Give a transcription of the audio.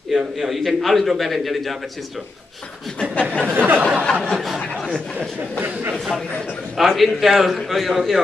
You can always do better and get a job at Cisco. Or Intel, or,